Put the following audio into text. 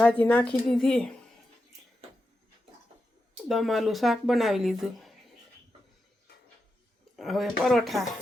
ભાજી નાખી દીધી, દમ આલુ શાક બનાવી લીધું. હવે પરોઠા.